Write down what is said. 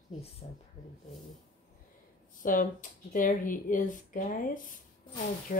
He's so pretty, baby. So there he is, guys. All dressed.